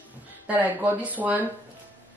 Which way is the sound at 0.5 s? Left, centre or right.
Centre.